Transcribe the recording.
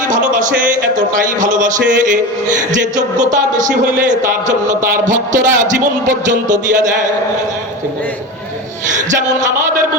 ভালোবাসে, এতটাই ভালোবাসে যে যোগ্যতা বেশি হইলে তার জন্য তার ভক্তরা জীবন পর্যন্ত দিয়ে দেয়। যেমন আমাদের।